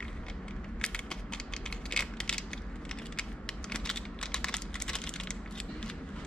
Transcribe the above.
(no speech)